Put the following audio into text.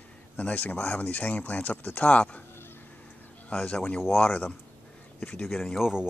The nice thing about having these hanging plants up at the top is that when you water them, if you do get any overwater,